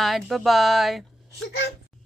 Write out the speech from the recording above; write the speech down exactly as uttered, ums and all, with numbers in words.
Bye bye.